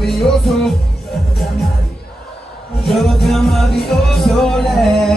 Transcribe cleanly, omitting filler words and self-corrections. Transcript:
Vie au soleil. Je veux faire ma vie au soleil.